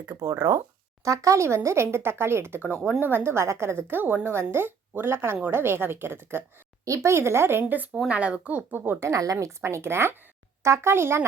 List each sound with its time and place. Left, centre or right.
0.1 s speech: right
1.0 s a woman's voice: right
6.8 s speech: right
8.1 s speech: right
8.8 s a woman's voice: right
9.0 s speech: right
9.6 s speech: right